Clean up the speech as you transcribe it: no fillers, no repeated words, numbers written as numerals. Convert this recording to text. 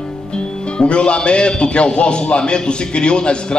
O meu lamento, que é o vosso lamento, se criou na escravidão.